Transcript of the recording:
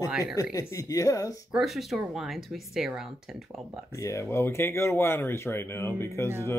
Wineries. Yes. Grocery store wines, we stay around 10, 12 bucks. Yeah, well, we can't go to wineries right now because